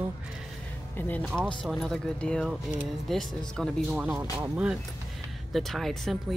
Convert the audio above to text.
And then also another good deal is this is going to be going on all month. The Tide Simply.